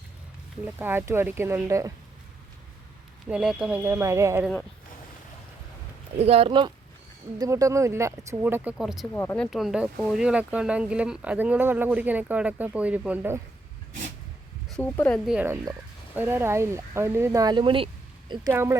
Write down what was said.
നല്ല കാറ്റും അടിക്കുന്നുണ്ട്. ഇന്നലെയൊക്കെ ഭയങ്കര മഴയായിരുന്നു. അത് കാരണം ബുദ്ധിമുട്ടൊന്നുമില്ല. ചൂടൊക്കെ കുറച്ച് കുറഞ്ഞിട്ടുണ്ട്. കോഴികളൊക്കെ ഉണ്ടെങ്കിലും അതുങ്ങൾ വെള്ളം കുടിക്കാനൊക്കെ അവിടെയൊക്കെ പോയിരിപ്പുണ്ട്. സൂപ്പർ എന്ത് ചെയ്യണമെന്തോ വരാറായില്ല. അവനൊരു 4 മണി ഒക്കെ ആകുമ്പോൾ.